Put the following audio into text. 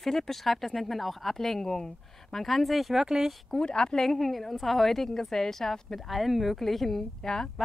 Philipp beschreibt, das nennt man auch Ablenkung. Man kann sich wirklich gut ablenken in unserer heutigen Gesellschaft mit allem Möglichen, ja?